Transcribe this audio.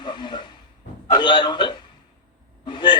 പറഞ്ഞത്. അത് കാരണം കൊണ്ട് നമുക്ക്.